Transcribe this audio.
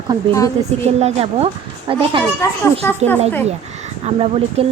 এখন বের হইতেছি, কেল্লায় যাব। ওই দেখেন খুশি কেল্লায় গিয়া। আমরা বলি কেল্লা।